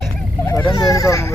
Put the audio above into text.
ചുരം കയറി തുടങ്ങുമ്പോൾ.